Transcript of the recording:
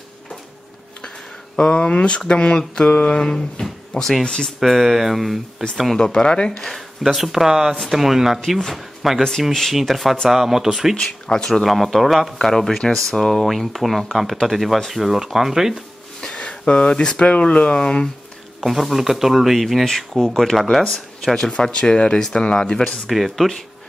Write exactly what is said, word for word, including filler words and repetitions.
Uh, nu știu cât de mult uh, o să insist pe, pe sistemul de operare. Deasupra sistemului nativ mai găsim și interfața MotoSwitch, al celor de la Motorola, pe care obișnuiesc să o impună cam pe toate device-urile lor cu Android. Uh, display-ul, uh, conform producătorului, vine și cu Gorilla Glass, ceea ce îl face rezistent la diverse zgârieturi.